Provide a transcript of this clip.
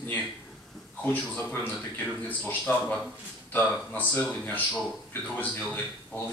Хочу запевнити керівництво штабу та населення, що підрозділи головного.